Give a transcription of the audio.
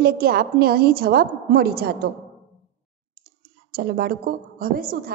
એટલે કે આપને અહીં જવાબ મળી જતો. ચાલો બાળકો, હવે શું થાય?